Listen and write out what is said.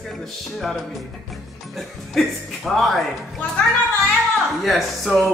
Scared the shit out of me. This guy. Wakanda forever. Yes, so.